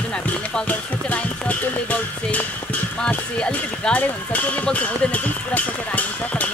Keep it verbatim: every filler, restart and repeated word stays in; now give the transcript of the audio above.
जुन हामीले नेपालबाट सोचेर आइन्छ त्यो लेभल चाहिँ मा चाहिँ अलिकति गाह्रै हुन्छ। त्यो लेभल चाहिँ हुँदैन जुन कुरा सोचेर आइन्छ, तर।